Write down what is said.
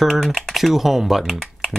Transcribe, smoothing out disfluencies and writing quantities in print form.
Return to home button.